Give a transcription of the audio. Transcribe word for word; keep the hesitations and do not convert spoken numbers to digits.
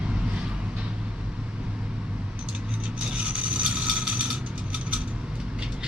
(no speech)